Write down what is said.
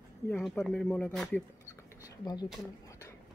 यहाँ पर मेरे मौला गाज़ी अब्बास का दूसरा बाजू कलम हुआ था।